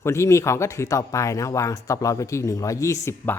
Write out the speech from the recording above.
คนที่มีของก็ถือต่อไปนะ วาง stop loss ไว้ที่ 120 บาท